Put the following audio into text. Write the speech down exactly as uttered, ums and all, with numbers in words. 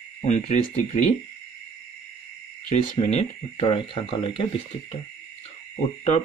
ঊনত্ৰিছ ডিগ্ৰী ত্ৰিছ মিনিট উত্তৰ অক্ষাংশলৈকে বিস্তৃত। উত্তৰ।